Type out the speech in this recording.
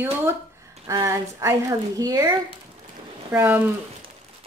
And I have here from